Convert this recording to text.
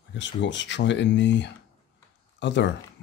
I guess we ought to try it in the other